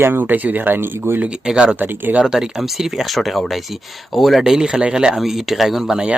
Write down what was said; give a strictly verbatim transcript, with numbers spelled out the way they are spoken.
আমি উঠাইছি দেখাইনি, ইগোই লগি এগারো তারিখ, এগারো তারিখ আমি সির্ফ একশো টাকা উঠাইছি। ওলা ডেইলি খেলাই খেলাই আমি এই টাকা এগুন বানাইয়া।